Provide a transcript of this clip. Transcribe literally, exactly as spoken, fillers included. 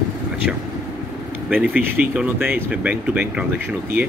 अच्छा, बेनिफिशरी कौन होता है? इसमें bank to bank transaction होती है।